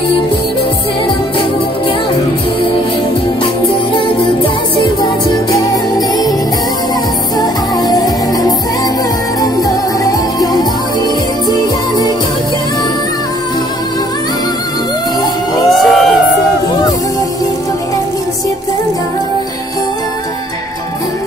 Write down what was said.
비밀스런 풍경들 언제라도 다시 와주겠니? 은하수 아래 밤새 부른 노래 영원히 잊지 않을 거야. 이 시간 속에 영원히 품에 안기고 싶은 걸.